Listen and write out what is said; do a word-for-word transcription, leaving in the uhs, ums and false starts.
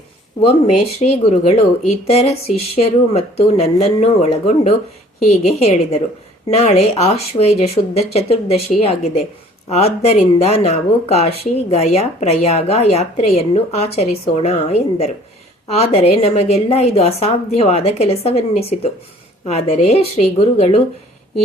ಒಮ್ಮೆ ಶ್ರೀ ಗುರುಗಳು ಇತರ ಶಿಷ್ಯರು ಮತ್ತು ನನ್ನನ್ನು ಒಳಗೊಂಡು ಹೀಗೆ ಹೇಳಿದರು: ನಾಳೆ ಆಶ್ವಯುಜ ಶುದ್ಧ ಚತುರ್ದಶಿಯಾಗಿದೆ. ಆದ್ದರಿಂದ ನಾವು ಕಾಶಿ, ಗಯಾ, ಪ್ರಯಾಗ ಯಾತ್ರೆಯನ್ನು ಆಚರಿಸೋಣ ಎಂದರು. ಆದರೆ ನಮಗೆಲ್ಲ ಇದು ಅಸಾಧ್ಯವಾದ ಕೆಲಸವೆನ್ನಿಸಿತು. ಆದರೆ ಶ್ರೀ ಗುರುಗಳು.